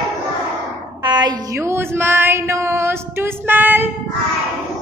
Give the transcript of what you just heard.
I use my nose to smell.